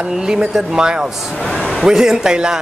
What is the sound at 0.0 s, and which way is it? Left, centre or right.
Speech, centre.